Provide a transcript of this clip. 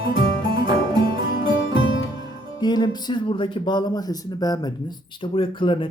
Diyelim siz buradaki bağlama sesini beğenmediniz. İşte buraya klarnet.